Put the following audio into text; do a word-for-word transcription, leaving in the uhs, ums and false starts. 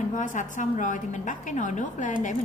Mình vo sạch xong rồi thì mình bắt cái nồi nước lên để mình.